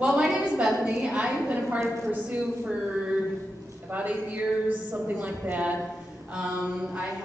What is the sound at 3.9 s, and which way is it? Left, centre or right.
A woman's voice, right.